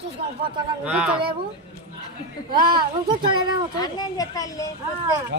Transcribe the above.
చూసుకొని పోతున్నా, నువ్వు చూస్తలేవు. నువ్వు చూస్తలేవేమో చూడు. అన్నేం చెప్తానులే.